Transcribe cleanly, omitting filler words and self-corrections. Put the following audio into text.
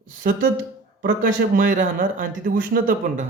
सतत प्रकाशमय राहणार आणि तिथे उष्णता पण राहणार.